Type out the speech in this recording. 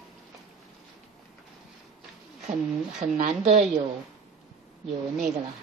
很难得有那个了。